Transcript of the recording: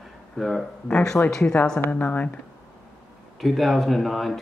Actually, 2009. 2009,